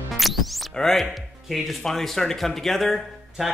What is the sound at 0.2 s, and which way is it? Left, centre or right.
Music, centre.